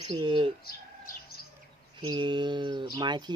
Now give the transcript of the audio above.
คือไม้ที่